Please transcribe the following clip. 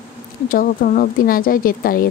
যতক্ষণ অবধি না যায় জেদ তাড়িয়ে।